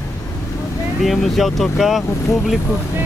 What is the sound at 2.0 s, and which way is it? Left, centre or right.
Speech, left.